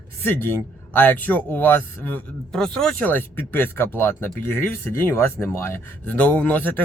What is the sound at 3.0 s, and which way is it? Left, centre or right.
Speech, left.